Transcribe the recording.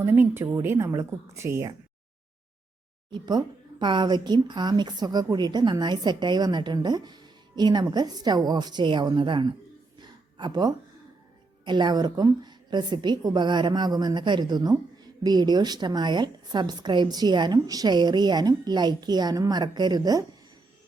3 minute കൂടി നമ്മൾ cook ചെയ്യാം. ഇപ്പോൾ പാവയ്ക്കും ആ മിക്സൊക്കെ കൂടിയിട്ട് നന്നായി സെറ്റായി വന്നിട്ടുണ്ട്. ഇനി നമുക്ക് സ്റ്റൗ ഓഫ് ചെയ്യാവുന്നതാണ്. അപ്പോൾ എല്ലാവർക്കും റെസിപ്പി ഉപകാരമാകുമെന്ന് കരുതുന്നു. വീഡിയോ ഇഷ്ടമായാൽ സബ്സ്ക്രൈബ് ചെയ്യാനും ഷെയർ ചെയ്യാനും ലൈക്ക് ചെയ്യാനും മറക്കരുത്.